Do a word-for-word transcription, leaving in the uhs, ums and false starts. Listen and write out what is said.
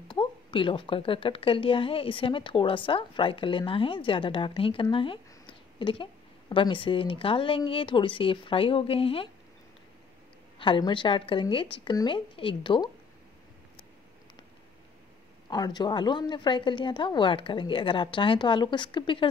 को पील ऑफ कर कर कट कर लिया है। इसे हमें थोड़ा सा फ्राई कर लेना है, ज़्यादा डार्क नहीं करना है। ये देखें, अब हम इसे निकाल लेंगे। थोड़ी सी ये फ्राई हो गए हैं। हरी मिर्च ऐड करेंगे चिकन में एक दो, और जो आलू हमने फ्राई कर लिया था वो ऐड करेंगे। अगर आप चाहें तो आलू को स्किप भी कर।